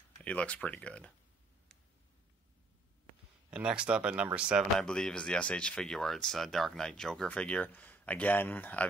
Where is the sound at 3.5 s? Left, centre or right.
Right.